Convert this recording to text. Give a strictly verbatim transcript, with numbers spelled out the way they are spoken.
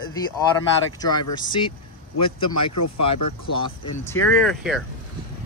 The automatic driver's seat with the microfiber cloth interior here.